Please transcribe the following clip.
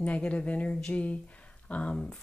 Negative energy.